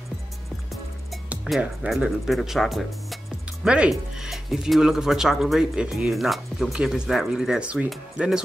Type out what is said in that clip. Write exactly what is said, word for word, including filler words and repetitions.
Yeah, that little bit of chocolate. But hey, if you're looking for a chocolate vape, if you're not, don't care if it's that really that sweet, then this